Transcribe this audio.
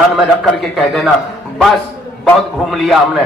में रख करके कह देना, बस बहुत घूम लिया हमने।